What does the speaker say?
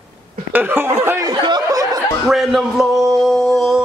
Oh my God. Random vlog.